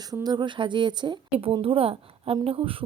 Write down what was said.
সুন্দর করে সাজিয়েছে। এই বন্ধুরা, আমি না খুব।